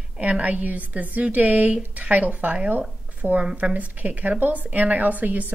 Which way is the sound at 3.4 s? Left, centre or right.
Right.